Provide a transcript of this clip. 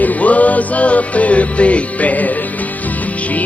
It was a perfect bed. She